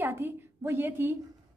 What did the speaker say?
क्या थी? वो ये थी।